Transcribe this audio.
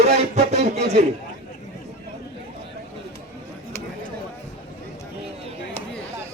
125 KG.